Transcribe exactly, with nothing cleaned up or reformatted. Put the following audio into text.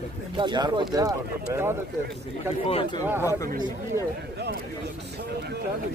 Καλή χρονιά. Κάνετε. Καλή χρονιά. Happy New Year.